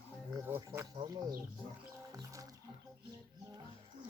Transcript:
Buraya boşlar salma dedim ya.